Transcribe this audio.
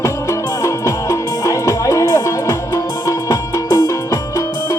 આઈ, આઈ.